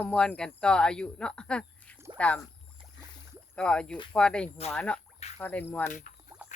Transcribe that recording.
ม่วนกันต่ออายุเนาะ ตาม ต่ออายุพอได้หัวเนาะพอได้ม่วน